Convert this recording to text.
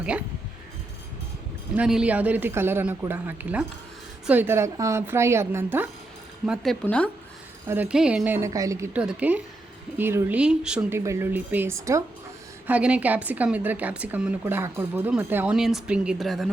ಹಾಗೆ ನಾನಿಲ್ಲಿ ಯಾವುದೇ ರೀತಿ ಕಲರನ್ನು ಕೂಡ ಹಾಕಿಲ್ಲ. ಸೊ ಈ ಥರ ಫ್ರೈ ಆದ ನಂತರ ಮತ್ತೆ ಪುನಃ ಅದಕ್ಕೆ ಎಣ್ಣೆಯನ್ನು ಕಾಯಲಿಕ್ಕಿಟ್ಟು ಅದಕ್ಕೆ ಈರುಳ್ಳಿ, ಶುಂಠಿ ಬೆಳ್ಳುಳ್ಳಿ ಪೇಸ್ಟು, ಹಾಗೆಯೇ ಕ್ಯಾಪ್ಸಿಕಮ್ ಇದ್ದರೆ ಕ್ಯಾಪ್ಸಿಕಮನ್ನು ಕೂಡ ಹಾಕ್ಕೊಳ್ಬೋದು. ಮತ್ತು ಆನಿಯನ್ ಸ್ಪ್ರಿಂಗ್ ಇದ್ದರೆ ಅದನ್ನು.